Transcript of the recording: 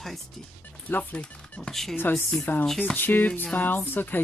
Toasty. Lovely. Or tubes. Toasty valves. Tubes, valves. Okay.